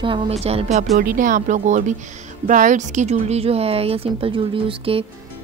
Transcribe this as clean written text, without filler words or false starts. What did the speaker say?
जो है वो मेरे चैनल पे अपलोडेड है। आप लोग और भी ब्राइड्स की ज्वेलरी जो है या सिंपल ज्वेलरी उसके।